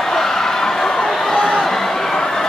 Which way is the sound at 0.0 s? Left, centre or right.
Centre.